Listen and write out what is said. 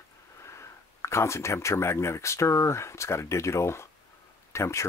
Constant temperature magnetic stirrer. It's got a digital temperature.